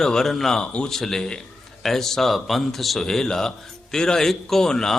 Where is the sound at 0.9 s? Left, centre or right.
Centre.